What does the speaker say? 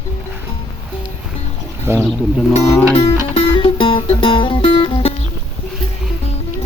น้ำต้มจักหน่อย